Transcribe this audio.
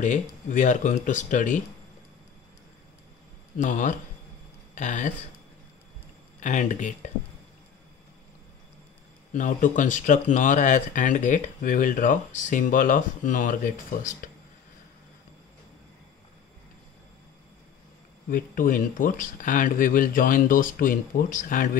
Today we are going to study NOR as AND gate. Now to construct NOR as AND gate, we will draw symbol of NOR gate first with two inputs, and we will join those two inputs and we